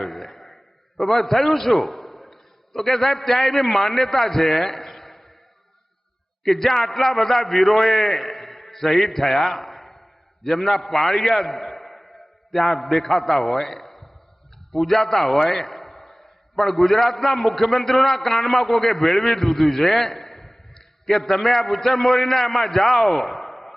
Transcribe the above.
છે. તો ભાઈ, થયું શું? તો કે સાહેબ, ત્યાં એવી માન્યતા છે કે જ્યાં આટલા બધા વીરોએ શહીદ થયા, જેમના પાળિયા ત્યાં દેખાતા હોય, પૂજાતા હોય, પણ ગુજરાતના મુખ્યમંત્રીના કાનમાં કોકે ભેળવી દીધું છે કે તમે આ બુચરમોરીના એમાં જાઓ.